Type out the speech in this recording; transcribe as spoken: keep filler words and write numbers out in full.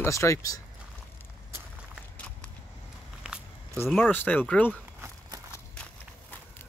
The stripes. There's the Morris style grille.